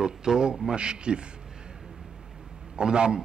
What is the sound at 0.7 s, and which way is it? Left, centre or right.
Speech, right.